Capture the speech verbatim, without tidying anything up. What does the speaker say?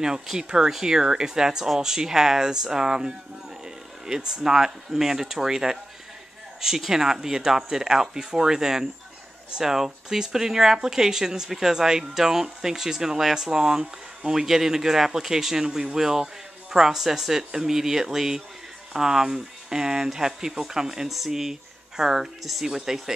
You know, keep her here if that's all she has. Um, it's not mandatory that she cannot be adopted out before then. So please put in your applications, because I don't think she's gonna last long. When we get in a good application, we will process it immediately, um, and have people come and see her to see what they think.